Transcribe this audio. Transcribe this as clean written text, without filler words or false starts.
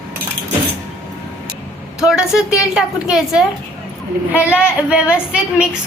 थोडंसं तेल टाकून घ्यायचंय. ह्याला व्यवस्थित मिक्स.